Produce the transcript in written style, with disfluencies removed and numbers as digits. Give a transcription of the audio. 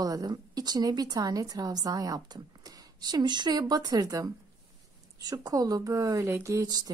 Doladım. İçine bir tane trabzan yaptım. Şimdi şuraya batırdım. Şu kolu böyle geçtim.